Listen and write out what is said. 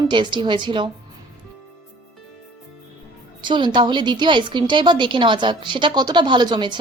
Tasty হয়েছিল। চলুন তাহলে দ্বিতীয় আইসক্রিমটা এবার দেখে নেওয়া যাক সেটা কতটা ভালো জমেছে।